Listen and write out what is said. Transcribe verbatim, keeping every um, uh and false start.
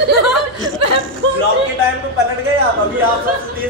Blog के time पे पलट गए आप, अभी आप सबसे तेज।